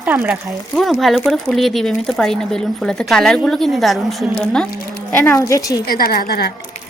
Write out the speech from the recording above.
আমরা খাই। বুনু ভালো করে ফুলিয়ে দিবে, আমি তো পারি না বেলুন ফোলাতে। কালারগুলো কিন্তু দারুণ সুন্দর না? এ নাও জেঠি। দাঁড়া দাঁড়া।